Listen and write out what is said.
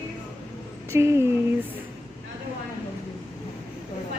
Cheese.